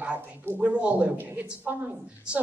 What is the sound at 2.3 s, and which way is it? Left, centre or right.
Speech, centre.